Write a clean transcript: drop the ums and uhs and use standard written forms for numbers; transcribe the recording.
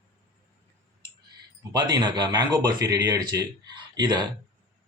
இப்போ பார்த்தீங்கன்னாக்கா mango barfi ready ஆகிடுச்சு. இதை